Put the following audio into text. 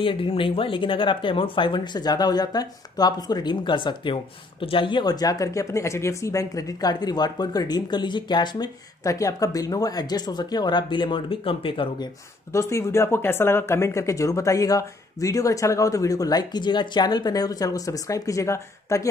ये रिडीम नहीं हुआ है, लेकिन अगर आपका अमाउंट 500 से ज़्यादा हो जाता है तो आप उसको रिडीम कर सकते हो। तो जाइए और जा करके अपने HDFC bank credit card के रिवार्ड पॉइंट को रिडीम कर लीजिए कैश में, ताकि आपका बिल में वो एडजस्ट हो सके और आप बिल अमाउंट भी कम पे करोगे। तो दोस्तों ये वीडियो आपको कैसा लगा कमेंट करके जरूर बताइएगा। वीडियो अगर अच्छा लगा हो तो वीडियो को लाइक कीजिएगा, चैनल पर नए हो तो चैनल को सब्सक्राइब कीजिएगा ताकि।